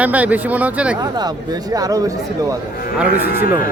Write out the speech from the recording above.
ভাই বেশি মনে হচ্ছে নাকি? না, বেশি, আরো বেশি ছিল বাজার। আরো বেশি ছিল।